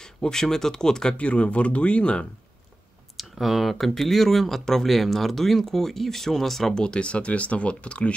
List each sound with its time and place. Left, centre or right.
0.0 s speech: centre
1.1 s speech: left
3.2 s speech: centre
6.7 s speech: left